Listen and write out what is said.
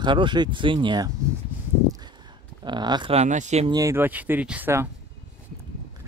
Хорошей цене. Охрана 7 дней 24 часа.